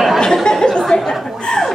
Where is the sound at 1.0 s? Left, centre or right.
Centre.